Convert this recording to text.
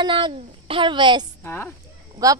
Nag-harvest. Ha? Gwapo.